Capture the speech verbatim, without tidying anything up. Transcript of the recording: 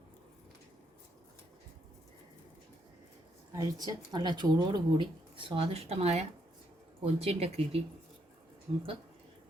കഴിച്ച് നല്ല ചൂടോടുകൂടി സ്വാദിഷ്ടമായ കൊഞ്ചിന്റെ കിഴി നമുക്ക്.